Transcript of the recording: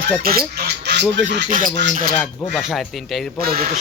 থেকে খুব বেশি 3টা পর্যন্ত রাখবো বা 3:30, এরপর ওদেরকে।